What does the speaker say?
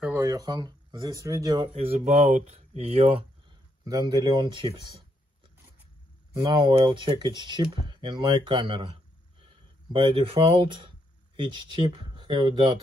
Hello Johan, this video is about your Dandelion chips. Now I'll check each chip in my camera. By default, each chip have data.